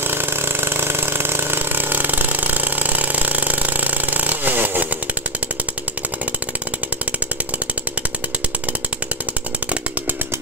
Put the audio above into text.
(no speech)